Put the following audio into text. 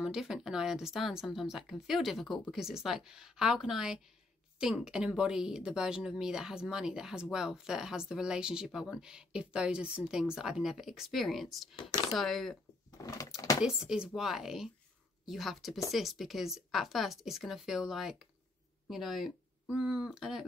Different. And I understand sometimes that can feel difficult because it's like, how can I think and embody the version of me that has money, that has wealth, that has the relationship I want, if those are some things that I've never experienced? So this is why you have to persist, because at first it's going to feel like, you know, I don't